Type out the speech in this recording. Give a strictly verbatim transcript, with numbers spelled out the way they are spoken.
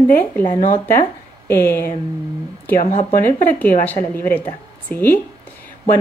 La nota eh, que vamos a poner para que vaya a la libreta, ¿sí? Bueno.